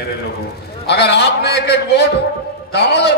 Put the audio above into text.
मेरे लोगों, अगर आपने एक एक वोट दामोदर।